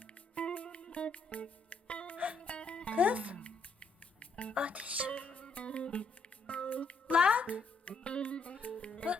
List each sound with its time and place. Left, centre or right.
0.0 s music: left
2.1 s music: right
2.4 s music: left
2.9 s speech: right
3.4 s music: left
4.5 s music: right
5.1 s music: left
7.1 s music: right
7.9 s music: left